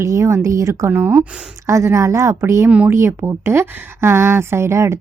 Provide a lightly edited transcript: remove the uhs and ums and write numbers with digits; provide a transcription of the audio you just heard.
வந்து இருக்கணும். அதனால அப்படியே மூடியை போட்டு சைடாக எடுத்து.